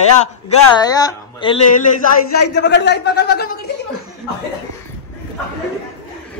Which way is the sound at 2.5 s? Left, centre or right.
Left.